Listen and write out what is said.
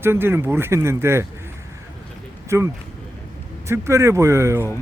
어쩐지는 모르겠는데 좀 특별해 보여요.